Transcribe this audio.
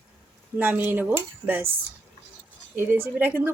নামিয়ে নেব, ব্যাস। এই রেসিপিটা কিন্তু।